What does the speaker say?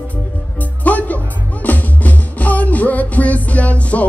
And work Christian so.